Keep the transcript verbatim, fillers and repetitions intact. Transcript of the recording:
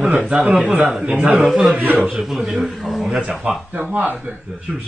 点赞了，点赞了，我们不能不能比手势，不能比手势，好吧？我们要讲话。讲话，对。对，是不是？